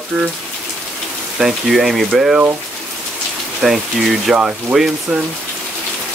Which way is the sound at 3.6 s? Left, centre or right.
Centre.